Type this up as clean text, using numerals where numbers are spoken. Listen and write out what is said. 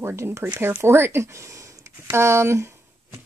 Or didn't prepare for it.